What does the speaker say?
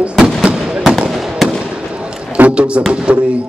Útok za podpory.